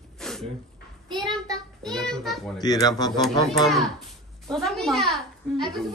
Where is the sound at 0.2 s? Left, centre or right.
Centre.